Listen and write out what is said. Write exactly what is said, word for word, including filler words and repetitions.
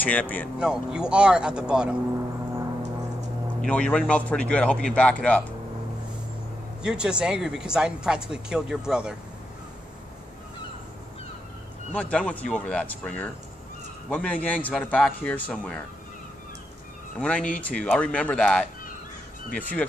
Champion. No, you are at the bottom. You know, you run your mouth pretty good. I hope you can back it up. You're just angry because I practically killed your brother. I'm not done with you over that, Springer. One Man Gang's got it back here somewhere. And when I need to, I'll remember that. There'll be a few